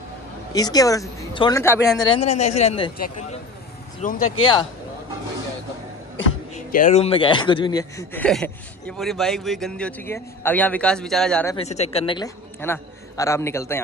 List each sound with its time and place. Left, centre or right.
0.5 s a man's voice: centre
2.2 s a man's voice: left
6.5 s speech: left; by 11.5 s centre
11.5 s a man's voice: left